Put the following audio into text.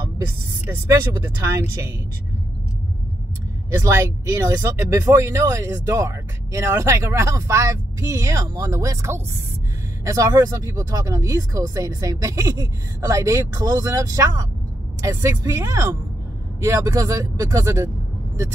Especially with the time change. It's like, you know, it's before you know it, it's dark, you know, like around 5 p.m. on the West Coast. And so I heard some people talking on the East Coast saying the same thing. Like they closing up shop at 6 p.m. Yeah, because of the